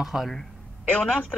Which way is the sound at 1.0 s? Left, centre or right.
Centre.